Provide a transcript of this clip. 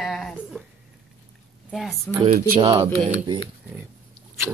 That's my Good job, baby. Baby.